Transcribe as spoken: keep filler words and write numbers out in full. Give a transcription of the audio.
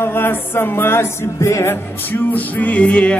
Сама себе чужие.